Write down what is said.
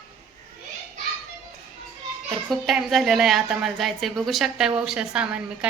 तर खूप टाइम झालेला आहे, आता मला जायचंय. बघू शकताय वंशा सामान मी काय.